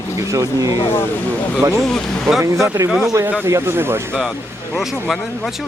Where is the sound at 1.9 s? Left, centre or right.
Centre.